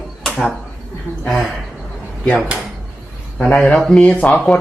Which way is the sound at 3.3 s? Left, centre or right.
Centre.